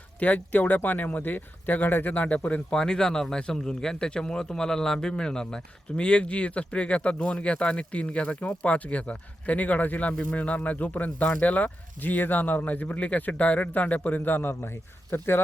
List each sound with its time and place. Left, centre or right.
0.2 s speech: left
2.7 s speech: centre; by 15.4 s left